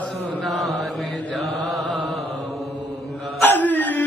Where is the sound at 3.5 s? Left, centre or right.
Left.